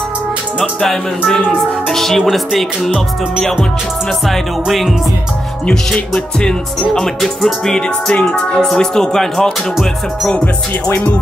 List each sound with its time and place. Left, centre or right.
0.6 s speech: centre
4.3 s speech: centre
6.1 s speech: centre
8.1 s speech: left
8.5 s speech: centre